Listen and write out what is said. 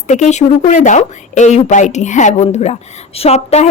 থেকেই শুরু করে দাও এই উপায়টি। হ্যাঁ বন্ধুরা, সপ্তাহে।